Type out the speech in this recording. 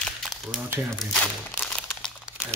World Championship.